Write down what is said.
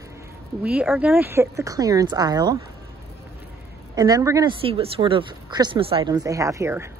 We are gonna hit the clearance aisle, and then we're gonna see what sort of Christmas items they have here.